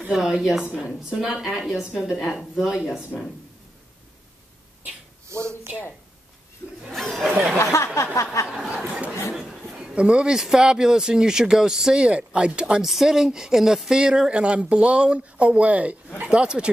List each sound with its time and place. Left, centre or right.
0.1 s speech: centre
5.3 s a sound: right
6.9 s chatter: centre
7.5 s a sound: left
8.5 s chatter: centre
9.3 s a man's voice: centre